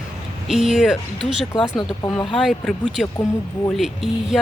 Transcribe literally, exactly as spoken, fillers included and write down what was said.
І дуже класно допомагає при будь-якому болі. І я